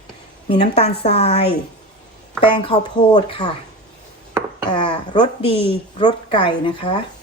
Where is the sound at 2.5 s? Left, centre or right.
Centre.